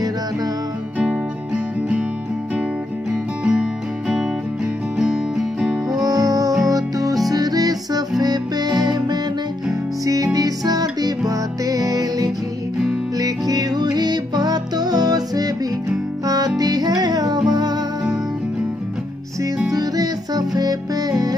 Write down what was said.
मेरा नाम। हो दूसरे सफ़े पे मैंने सीधी सादी बातें लिखी, लिखी हुई बातों से भी आती है आवाज़। तीसरे सफ़े पे।